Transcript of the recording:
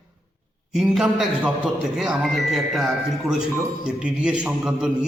Income tax দপ্তর থেকে আমাদেরকে একটা অ্যাপিল করেছিল যে টিডিএস সংক্রান্ত নিয়ে।